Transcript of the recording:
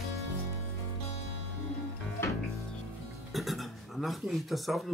אנחנו התאספנו.